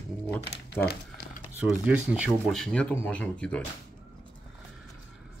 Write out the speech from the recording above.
Вот так. Все, здесь ничего больше нету, можно выкидывать.